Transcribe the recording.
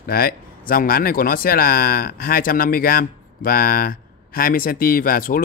Đấy, dòng ngắn này của nó sẽ là 250g và 20 cm và số.